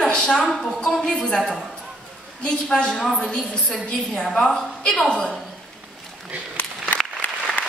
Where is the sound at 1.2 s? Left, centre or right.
Left.